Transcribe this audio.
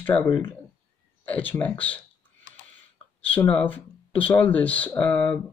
Traveled, Hmax. So now to solve this,